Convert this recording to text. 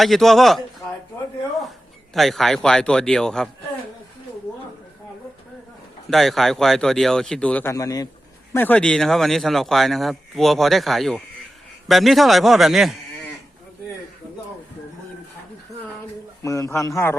กี่ตัวพ่อ ขายตัวเดียว ได้ขายควายตัวเดียวครับ ได้ขายควายตัวเดียวคิดดูแล้วกันวันนี้ ไม่ค่อยดีนะครับ วันนี้สำหรับควายนะครับวัวพอได้ขายอยู่ แบบนี้เท่าไหร่พ่อแบบนี้ อันนี้ก็ล่องตัว15,500นี่ละ 1,500